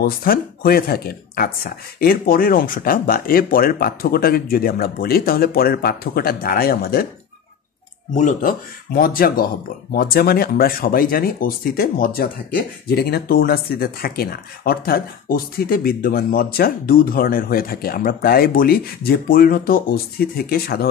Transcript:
অবস্থান হয়ে থাকে। আচ্ছা, এর পরের অংশটা বা এর পরের পার্থক্যটাকে যদি আমরা বলি, তাহলে পরের পার্থক্যটা দাঁড়ায় আমাদের মূলত মজ্জা গহ্বর। মজ্জা মানে আমরা সবাই জানি অস্থিতে মজ্জা থাকে, যেটা কিনা তরুণাস্থিতে থাকে না। অর্থাৎ অস্থিতে বিদ্যমান মজ্জা দু ধরনের হয়ে থাকে। আমরা প্রায় বলি যে পরিণত অস্থি থেকে সাধারণত